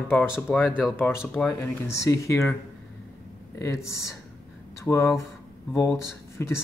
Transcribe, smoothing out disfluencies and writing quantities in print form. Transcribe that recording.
Power supply, Dell power supply, and you can see here it's 12 volts, 50.